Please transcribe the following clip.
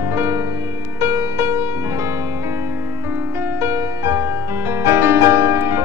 (no speech)